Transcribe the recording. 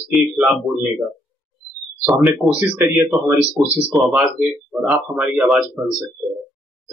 के खिलाफ बोलने का। सो हमने कोशिश करी है, तो हमारी इस कोशिश को आवाज दे और आप हमारी आवाज बन सकते हैं।